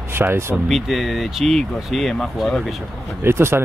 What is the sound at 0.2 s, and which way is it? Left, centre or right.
Speech, right.